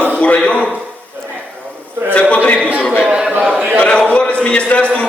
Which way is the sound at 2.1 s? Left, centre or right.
Left.